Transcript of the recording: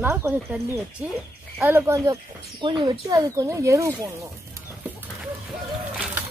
கொஞ்சம் தள்ளி வச்சு அதில் கொஞ்சம் குழி வெட்டி அது கொஞ்சம் எருவு போடணும்.